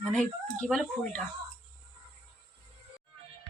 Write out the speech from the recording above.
মানে কি বলে ফুলটা।